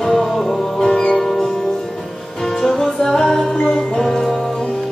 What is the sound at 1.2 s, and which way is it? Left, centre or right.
Music, centre.